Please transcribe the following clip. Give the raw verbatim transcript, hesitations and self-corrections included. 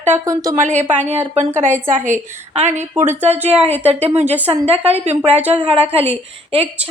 टाकून तुम्हाला हे पाणी अर्पण करायचं आहे. आणि पुढचं जे आहे तर ते म्हणजे संध्याकाळी पिंपळाच्या झाडाखाली एक.